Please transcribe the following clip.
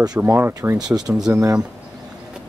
Pressure monitoring systems in them.